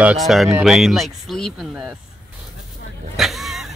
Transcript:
Sand grains. I could, like sleep in this.